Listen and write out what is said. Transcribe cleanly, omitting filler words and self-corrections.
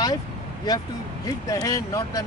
Knife, you have to hit the hand, not the